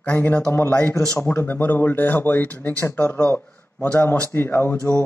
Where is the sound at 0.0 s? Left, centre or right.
Left.